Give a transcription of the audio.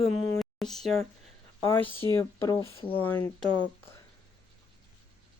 Асі Профлайн. Так.